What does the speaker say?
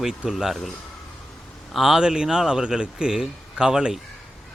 வைத்துள்ளார்கள். ஆதலினால் அவர்களுக்கு கவலை.